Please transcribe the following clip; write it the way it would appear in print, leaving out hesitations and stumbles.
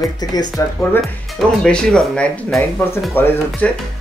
থেকে স্টার্ট করবে এবং বেশিরভাগ 99% কলেজ হচ্ছে।